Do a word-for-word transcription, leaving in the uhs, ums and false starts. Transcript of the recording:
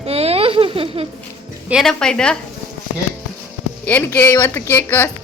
ಏನಪ್ಪ ಇದು? ಕೇಕ್. ಏನಕ್ಕೆ ಇವತ್ತು ಕೇಕ್?